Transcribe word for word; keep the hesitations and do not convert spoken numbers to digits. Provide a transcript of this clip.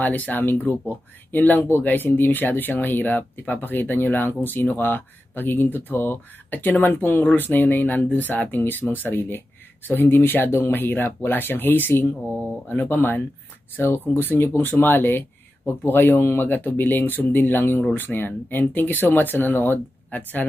Sa aming grupo. Yun lang po guys, hindi masyado siyang mahirap. Ipapakita nyo lang kung sino ka, pagiging totoo. At yun naman pong rules na yun ay nandun sa ating mismong sarili. So hindi masyadong mahirap, wala siyang hazing o ano pa man. So kung gusto nyo pong sumali, wag po kayong mag-atubiling, sundin lang yung rules na yan. And thank you so much sa nanood. At sana